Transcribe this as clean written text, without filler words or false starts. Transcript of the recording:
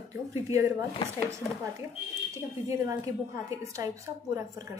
सकते हो। प्रीति अग्रवाल इस टाइप से बुक आती है, ठीक है। प्रीति अग्रवाल की बुक आती है इस टाइप से, आप वो रेफर कर।